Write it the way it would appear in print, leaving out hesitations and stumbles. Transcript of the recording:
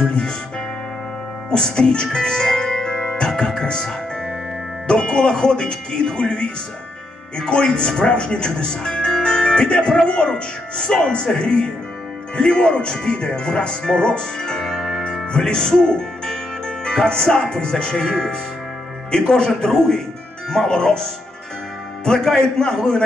Лісу. У стрічках вся така краса. Довкола ходить кіт Гульвіса і коїть справжні чудеса. Піде праворуч, сонце гріє, ліворуч піде враз мороз. В лісу кацапи зачаїлись, і кожен другий малорос. Плекають наглою.